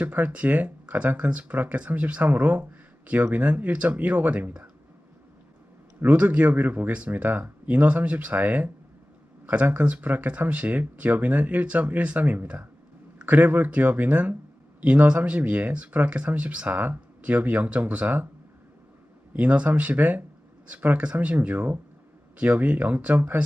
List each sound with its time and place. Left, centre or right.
0.0 s speech: right
6.0 s speech: centre
19.3 s speech: centre